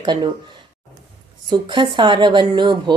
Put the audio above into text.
ಸುಖಸಾರವನ್ನು.